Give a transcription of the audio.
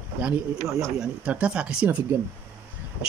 يعني ترتفع كثيرا في الجنة.